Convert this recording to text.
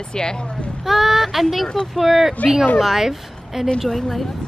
This year? I'm thankful for being alive and enjoying life.